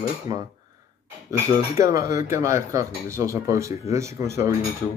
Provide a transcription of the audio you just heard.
Lukt, maar... Dus ze kennen mijn eigen kracht niet, dus dat is wel positief. Mijn zusje komt zo hier naartoe.